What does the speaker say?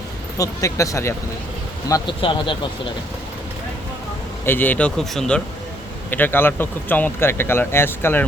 প্রত্যেকটা শাড়ি আপনাদের মাত্র 4500 টাকা। এই যে এটাও খুব সুন্দর, এটার কালারটাও খুব চমৎকার একটা colour, ash colour.